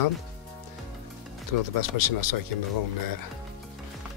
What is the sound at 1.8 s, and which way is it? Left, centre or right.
Speech, left.